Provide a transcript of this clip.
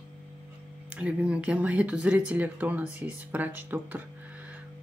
Любименькие мои тут зрители, кто у нас есть? Врач, доктор.